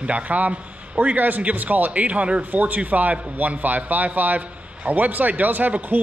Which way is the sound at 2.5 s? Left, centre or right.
Right.